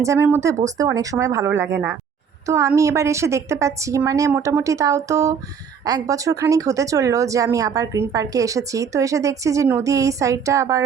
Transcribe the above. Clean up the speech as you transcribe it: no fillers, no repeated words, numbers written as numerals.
গ্যাঞ্জামের মধ্যে বসতেও অনেক সময় ভালো লাগে না। তো আমি এবার এসে দেখতে পাচ্ছি, মানে মোটামুটি তাও তো এক বছর খানিক হতে চললো যে আমি আবার গ্রিন পার্কে এসেছি। তো এসে দেখছি যে নদী এই সাইডটা আবার।